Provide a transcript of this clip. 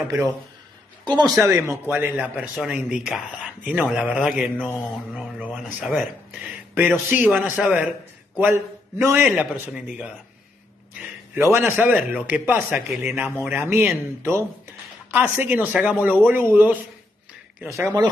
Pero ¿cómo sabemos cuál es la persona indicada? Y no, la verdad que no lo van a saber. Pero sí van a saber cuál no es la persona indicada. Lo van a saber. Lo que pasa que el enamoramiento hace que nos hagamos los boludos, que nos hagamos los